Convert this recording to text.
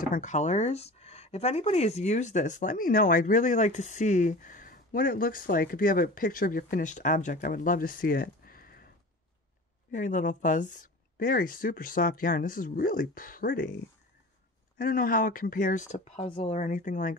Different colors. If anybody has used this, let me know. I'd really like to see what it looks like. If you have a picture of your finished object, I would love to see it. Very little fuzz. Very super soft yarn. This is really pretty. I don't know how it compares to Puzzle or anything like